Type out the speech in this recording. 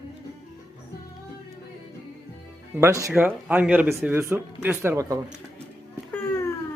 Başka hangi arabayı seviyorsun? Göster bakalım.